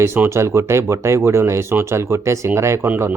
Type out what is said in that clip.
5 సంవత్సరాలు కొట్టాయి, బుట్టాయిగూడెంలో 5 సంవత్సరాలు కొట్టాయి, సింగరాయకొండలో